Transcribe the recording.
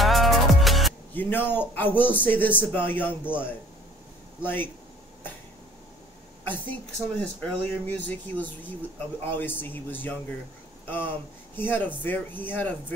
You know, I will say this about Yungblud. Like, I think some of his earlier music, he was obviously he was younger. He had a very